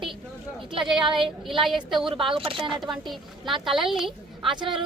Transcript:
ఇట్లా చేయాలి, ఇలా చేస్తే ఊరు బాగుపడుతున్నటువంటి నా కలల్ని ఆచరణ.